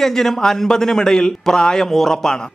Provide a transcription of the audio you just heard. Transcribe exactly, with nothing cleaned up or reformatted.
അഞ്ചിനും അൻപതിനും ഇടയിൽ പ്രായം ഉറപ്പാണ്.